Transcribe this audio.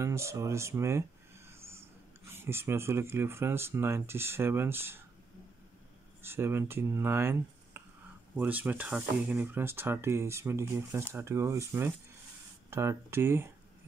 और इसमें आप लिख लीजिए फ्रेंड्स 97 79 और इसमें 30 है कि नहीं फ्रेंड्स, 30 है। इसमें देखिए फ्रेंड्स 30 को इसमें 30।